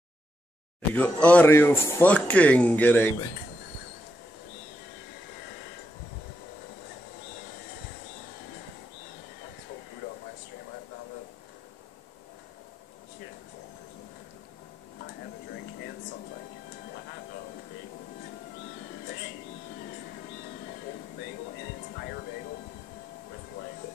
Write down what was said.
Eiku, are you fucking kidding me? I told Buddha on my stream I have not lit. Just get a drink or something. I have a drink and something. I have a bagel. Dang. A whole bagel, an entire bagel? With like.